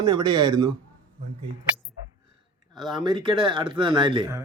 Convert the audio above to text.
എവിടെയായിരുന്നു? അത് അമേരിക്കയുടെ അടുത്ത് തന്നെ അല്ലേ?